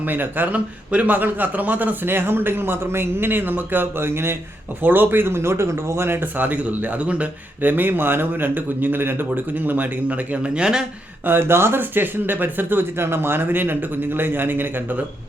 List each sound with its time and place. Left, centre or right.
0.0 s a man's voice: right
6.3 s speech: right
11.3 s a man's voice: right